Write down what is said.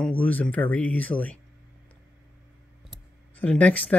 Lose them very easily. So the next step.